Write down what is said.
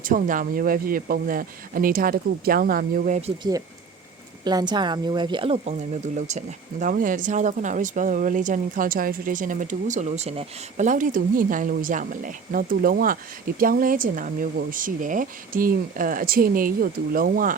ချုံတာမျိုးပဲဖြစ်ဖြစ်ပုံစံအနေထားတစ်ခုပြောင်းတာမျိုးပဲဖြစ်ဖြစ် plan ချတာမျိုးပဲဖြစ်အဲ့လိုပုံစံမျိုးသူလုပ်ချင်တယ်။ဒါမှမဟုတ်တခြားသောခုန rich religion, culture, tradition နဲ့မတူဘူးဆိုလို့ရှိရင်လည်းဘယ်လောက်ထိသူညှိနှိုင်းလို့ရမလဲ။နော်သူလုံးဝဒီပြောင်းလဲချင်တာမျိုးကိုရှိတယ်။ဒီအခြေအနေကြီးကိုသူလုံးဝ